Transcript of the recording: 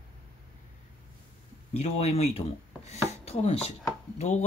色合いもいいと思う。多分動画。